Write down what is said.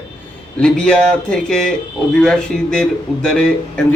Libya থেকে অভিবাসীদের উদ্ধারে।